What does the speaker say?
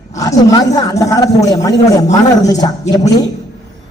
அது மாதிரிதான் அந்த காலத்தினுடைய மனிதனுடைய மனம் இருந்துச்சான். எப்படி?